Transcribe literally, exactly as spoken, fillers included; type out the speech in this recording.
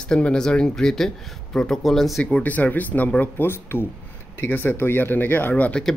Assistant Manager in Grade A Protocol and Security Service number of post two ঠিক আছে তো ইয়াত এনেকৈ আৰু আটাইতকৈ।